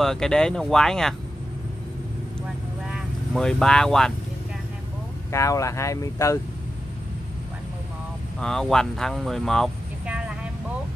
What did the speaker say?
Cái đế nó quái nha. Hoành 13. 13 hoành. Chiều cao 24. Cao là 24. Hoành 11. Hoành thân 11. Chiều cao là 24.